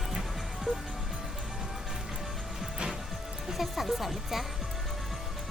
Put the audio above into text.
ให้ฉันสั่งสอนไหมจ๊ะ